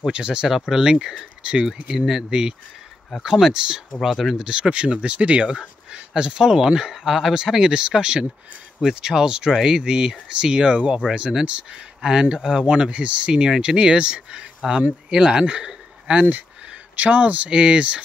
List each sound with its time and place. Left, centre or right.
0.0 s speech: right
0.5 s speech: centre
1.7 s speech: centre
3.9 s speech: centre
4.4 s speech: right
5.5 s speech: right
6.4 s speech: centre
12.6 s speech: right
17.5 s speech: right